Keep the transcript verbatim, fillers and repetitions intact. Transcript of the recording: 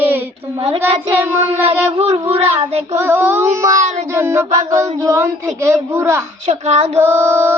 তোমার কাছে মন লাগে ফুরফুরা, দেখো তোমার জন্য পাগল জোয়ান থেকে বুড়া। সখা গো।